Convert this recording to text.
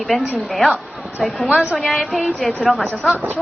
이벤트인데요. 저희 공원소녀의 페이지에 들어가셔서.